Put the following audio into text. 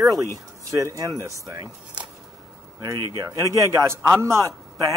Barely fit in this thing. There you go. And again, guys, I'm not